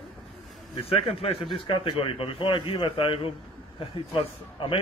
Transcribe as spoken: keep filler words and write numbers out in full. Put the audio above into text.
The second place in this category, but before I give it, I will. It was amazing.